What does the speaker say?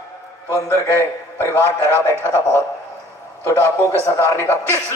तो अंदर गए, परिवार डरा बैठा था बहुत। तो डाकुओं के सरदार ने कहा, किस